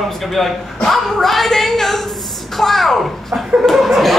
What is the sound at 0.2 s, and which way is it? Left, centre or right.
A woman's voice, centre.